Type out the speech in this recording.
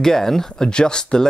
Again, adjust the